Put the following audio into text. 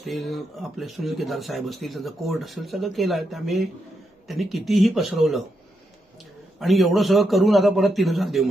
असतील, आपले सुनील केदार साहेब असतील, त्यांचं कोर्ट असेल, सगळं केलं आहे. त्यामुळे त्यांनी कितीही पसरवलं आणि एवढं सगळं करून आता परत 3000 देऊ.